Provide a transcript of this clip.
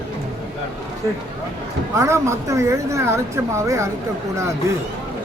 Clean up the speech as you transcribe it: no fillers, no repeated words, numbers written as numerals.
ஆனால் மற்றவன் எழுதின அரைச்ச மாவை அரைக்கக்கூடாது.